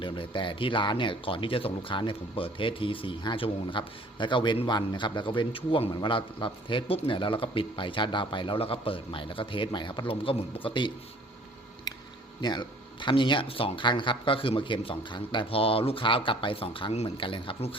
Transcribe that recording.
เดิมเลย แต่ที่ร้านเนี่ยก่อนที่จะส่งลูกค้าเนี่ยผมเปิด test ที4-5 ชั่วโมงนะครับแล้วก็เว้นวันนะครับแล้วก็เว้นช่วงเหมือนว่าเรา test ปุ๊บเนี่ยแล้วเราก็ปิดไป shutdown ไปแล้วเราก็เปิดใหม่แล้วก็ test ใหม่ครับพัดลมก็หมุนปกติ เนี่ยทำอย่างเงี้ยสองครั้งนะครับก็คือมาเคลมสองครั้ง แต่พอลูกค้ากลับไปสองครั้งเหมือนกันเลยครับลูก